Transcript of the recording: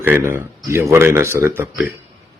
అయినా ఎవరైనా సరే తప్పే.